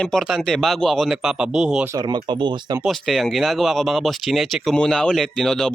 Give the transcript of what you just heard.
Importante, bago ako nagpapabuhos or magpabuhos ng poste, ang ginagawa ko mga boss, chinecheck ko muna ulit, dinodouble